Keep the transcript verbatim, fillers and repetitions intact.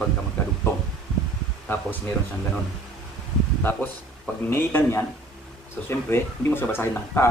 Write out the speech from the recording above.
Pagka magkadugtong. Tapos meron siyang ganun. Tapos pag may ganyan, so siyempre, hindi mo siya basahin ng ka.